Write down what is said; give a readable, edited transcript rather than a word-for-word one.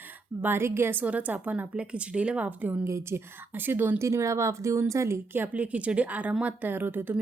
बारीक गॅसवरच आपण आपल्या खिचडीला वाफ देऊन घ्यायची. अशी 2-3 वेळा वाफ देऊन झाली की आपली खिचडी आरामात तयार होते. तुम्ही.